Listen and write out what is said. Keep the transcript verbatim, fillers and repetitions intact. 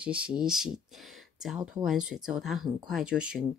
洗一洗，只要脱完水之后，它很快就旋。